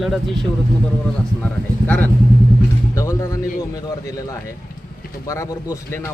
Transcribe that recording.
लढत ही शिवरत्न बरोबरच असणार आहे, कारण धवलदादांनी जो उमेदवार दिलेला आहे तो बराबर भोसले.